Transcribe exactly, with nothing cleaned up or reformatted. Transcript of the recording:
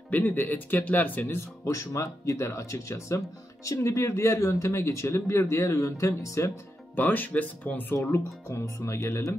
Beni de etiketlerseniz hoşuma gider açıkçası. Şimdi bir diğer yönteme geçelim. Bir diğer yöntem ise bağış ve sponsorluk konusuna gelelim.